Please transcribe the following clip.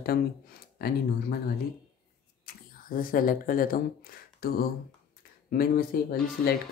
यानी नॉर्मल वाली यहाँ से सेलेक्ट कर लेता हूँ। तो मैं इनमें से ये वाली सिलेक्ट।